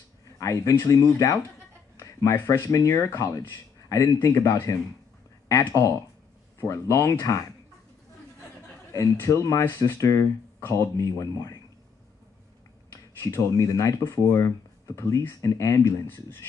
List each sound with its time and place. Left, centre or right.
0.4 s speech: left
9.3 s speech: left
9.7 s speech: left
9.9 s speech: left
12.9 s speech: left
16.1 s speech: left